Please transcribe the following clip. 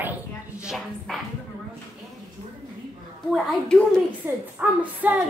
Boy, I do make sense. I'm a savage.